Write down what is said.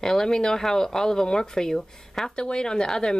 And let me know how all of them work for you. I have to wait on the other.